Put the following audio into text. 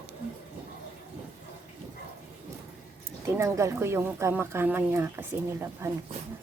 Tinanggal ko yung kama-kama niya kasi nilabhan ko.